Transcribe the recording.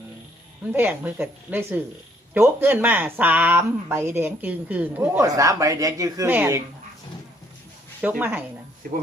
มันแพงเพิ่นก็เลยซื้อ จกเงินมาสามใบแดงจึ่งขึ่ง โอ้ สามใบแดงจึ่งขึ่ง แม่น อีก จกมาให้นั่น สิบ่